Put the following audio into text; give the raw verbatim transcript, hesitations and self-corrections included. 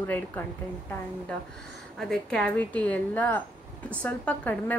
Fluoride content and ಅದೇ cavity ಎಲ್ಲ ಸ್ವಲ್ಪ ಕಡಿಮೆ.